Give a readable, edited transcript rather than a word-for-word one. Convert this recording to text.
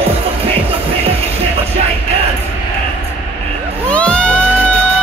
The pain, the pain, I can never giant.